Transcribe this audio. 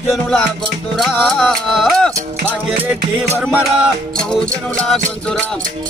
జనుల గొంతురా భాగ్యరెడ్డి వర్మరా బహుజనుల గొంతురా.